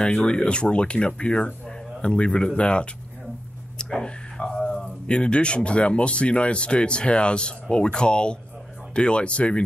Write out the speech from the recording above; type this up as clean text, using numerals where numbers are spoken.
Annually, as we're looking up here, and leave it at that. In addition to that, most of the United States has what we call daylight savings.